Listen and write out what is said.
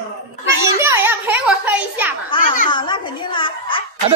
那饮料也要陪我喝一下嘛。啊好，那肯定啦。来。